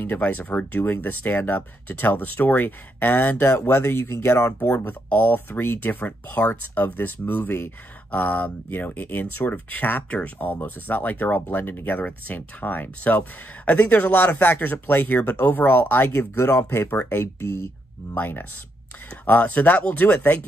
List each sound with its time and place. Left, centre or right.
0.2 s speech: left
4.6 s speech: left